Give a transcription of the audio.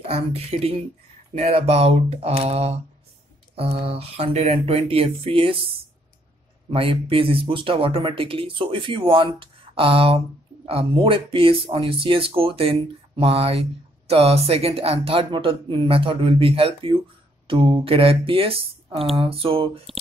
I'm getting near about 120 FPS. My FPS is boosted up automatically. So if you want more FPS on your CSGO, then the second and third method will be help you to get FPS. So.